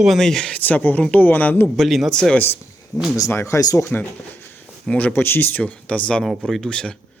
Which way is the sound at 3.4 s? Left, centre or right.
Left.